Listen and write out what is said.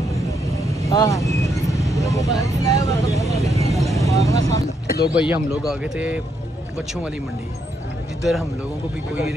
हाँ। लो भाई, हम लोग आ गए थे बच्चों वाली मंडी, जिधर हम लोगों को भी कोई।